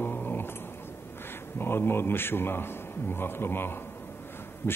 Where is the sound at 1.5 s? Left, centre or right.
Left.